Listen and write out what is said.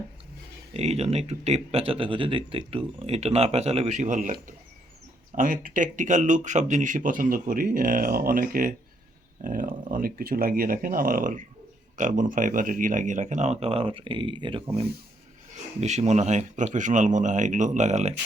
এই জন্য একটু টেপ পেঁচাতে হয়েছে, দেখতে একটু এটা না পেঁচালে বেশি ভালো লাগতো। আমি একটু ট্যাকটিক্যাল লুক সব জিনিসই পছন্দ করি। অনেকে অনেক কিছু লাগিয়ে রাখেন, আমার আবার কার্বন ফাইবারেরই লাগিয়ে রাখেন। আমাকে আবার এই এরকমই বেশি মনে হয়, প্রফেশনাল মনে হয় এগুলো লাগালে।